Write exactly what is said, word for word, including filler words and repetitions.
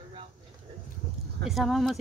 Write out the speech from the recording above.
Isama mo.